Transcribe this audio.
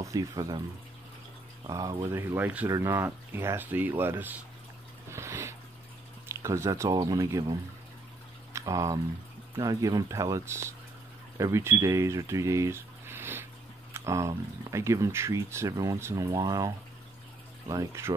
Healthy for them. Whether he likes it or not, he has to eat lettuce, because that's all I'm going to give him. I give him pellets every 2 days or 3 days. I give him treats every once in a while, like